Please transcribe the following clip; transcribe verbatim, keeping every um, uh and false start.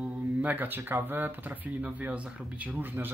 mega ciekawe. Potrafili na wyjazdach robić różne rzeczy.